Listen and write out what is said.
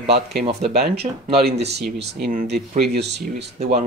But came off the bench, not in this series, in the previous series, the one